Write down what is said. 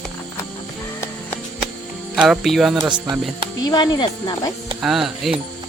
તારો પીવાનો રસના બેન. પીવાની રસના બસ. હા, એમ.